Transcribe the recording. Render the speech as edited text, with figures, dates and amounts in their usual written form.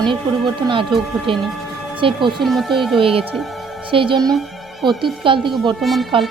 মনের পরিবর্তন আজও ঘটেনি, সেই পশুর মতোই রয়ে গেছে। সেই জন্য অতীতকাল থেকে বর্তমান কাল।